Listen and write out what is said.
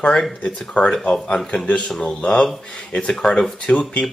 Card. It's a card of unconditional love. It's a card of two people.